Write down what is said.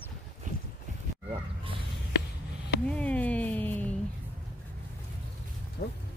Yay!